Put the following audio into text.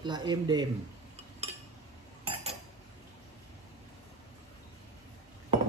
Là êm đềm.